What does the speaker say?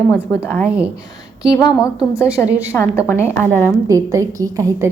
मजबूत आहे किंवा मग तुमचं शरीर शांतपणे अलार्म देतं की काहीतरी.